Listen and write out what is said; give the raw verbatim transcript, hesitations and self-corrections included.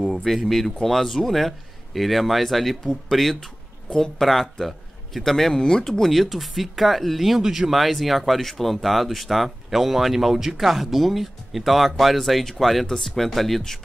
Vermelho com azul, né? Ele é mais ali pro preto com prata, que também é muito bonito, fica lindo demais em aquários plantados, tá? É um animal de cardume, então aquários aí de quarenta, cinquenta litros.